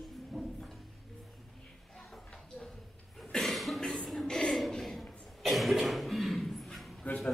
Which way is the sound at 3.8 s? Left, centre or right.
Centre.